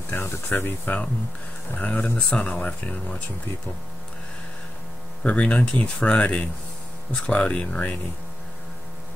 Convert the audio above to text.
Down to Trevi Fountain and hung out in the sun all afternoon watching people. February 19th, Friday, was cloudy and rainy.